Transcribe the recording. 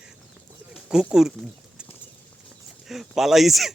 কুকুর পালাইছে।